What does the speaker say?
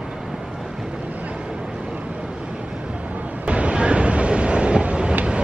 (no speech)